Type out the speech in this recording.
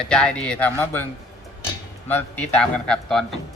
ระจายดีทำมาเบิง มาติดตามกันครับ ตอน